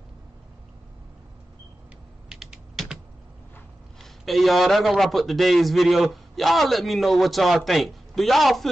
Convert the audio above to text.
Hey y'all, that's gonna wrap up today's video. Y'all let me know what y'all think. Do y'all feel